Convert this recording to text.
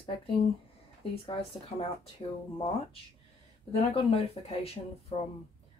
Expecting these guys to come out till March, but then I got a notification from